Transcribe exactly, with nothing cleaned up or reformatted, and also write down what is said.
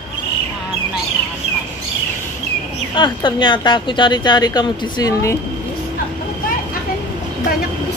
Aneh, aneh. Ah, ternyata aku cari-cari kamu di sini. Banyak.